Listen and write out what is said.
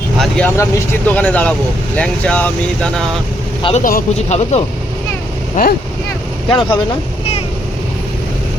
আজকে আমরা মিষ্টির দোকানে দাঁড়াবো। ল্যাংচা, মিহিদানা খাবে তো? আমার খুশি খাবে তো? হ্যাঁ, কেন খাবে না?